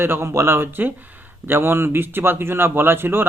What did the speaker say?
এরকম বলা হচ্ছে। যেমন বৃষ্টিপাত কিছু না বলা ছিল।